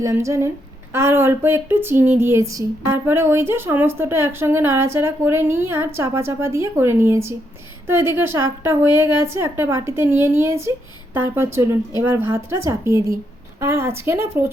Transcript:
দিলাম জানেন, আর অল্প একটু চিনি দিয়েছি। তারপরে ওই যে সমস্তটা একসঙ্গে নাড়াচাড়া করে নিয়ে আর চাপা চাপা দিয়ে করে নিয়েছি। তো এদিকে শাকটা হয়ে গেছে, একটা বাটিতে নিয়ে নিয়েছি। তারপর চলুন এবার ভাতটা চাপিয়ে দিই। আর আজকে না।